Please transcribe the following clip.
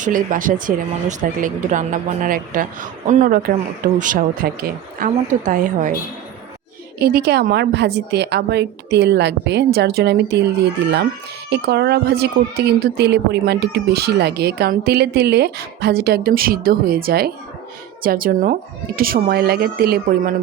আসলে বাসায় ছেলে মানুষ থাকলে কিন্তু রান্না বান্নার একটা অন্যরকম একটা উৎসাহ থাকে, আমার তো তাই হয়। এদিকে আমার ভাজিতে আবার একটু তেল লাগবে, যার জন্য আমি তেল দিয়ে দিলাম। এই করলা ভাজি করতে কিন্তু তেলের পরিমাণটা একটু বেশি লাগে, কারণ তেলে তেলে ভাজিটা একদম সিদ্ধ হয়ে যায়, যার জন্য একটু সময় লাগে, তেলের পরিমাণও।